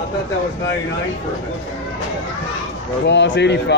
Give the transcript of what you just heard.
I thought that was 99 for a minute. Well, it's 85.